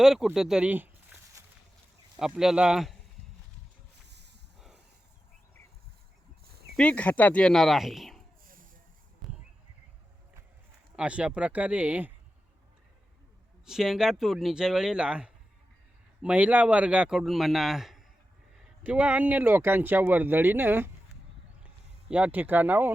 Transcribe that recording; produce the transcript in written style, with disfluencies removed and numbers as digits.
तर कुठेतरी आपल्याला पीक हातात येणार आहे. अशा प्रकारे शेंगा तोडणीच्या वेळेला महिला वर्गाकडून म्हणा किंवा अन्य लोकांच्या वर्दळीनं या ठिकाणाहून.